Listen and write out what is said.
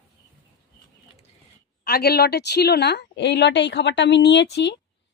আগের লটে ছিল না, এই লটে এই খাবারটা আমি নিয়েছি।